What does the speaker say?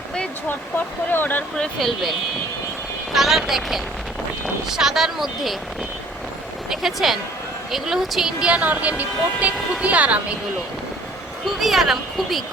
ঝটপট করে অর্ডার করে ফেলবেন। কালার দেখেন, সাদার মধ্যে দেখেছেন? এগুলো হচ্ছে ইন্ডিয়ান অর্গেন্ডি, পরতে খুবই আরাম, এগুলো খুবই আরাম, খুবই।